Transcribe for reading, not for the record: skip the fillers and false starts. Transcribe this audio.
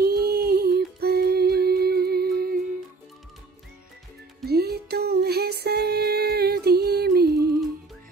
पर ये तो है सर्दी में।